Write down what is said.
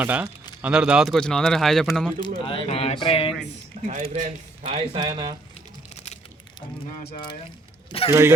అందరు దావత్కి వచ్చిన అందరు హాయ్ చెప్పండి అమ్మా. Hi friends, hi Sayana. ఇగో ఇగో.